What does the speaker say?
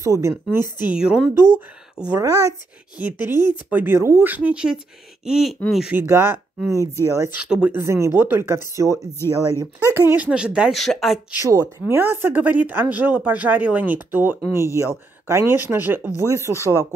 Способен нести ерунду, врать, хитрить, поберушничать и нифига не делать, чтобы за него только все делали. Ну и, конечно же, дальше отчет. Мясо, говорит, Анжела пожарила, никто не ел. Конечно же, высушила.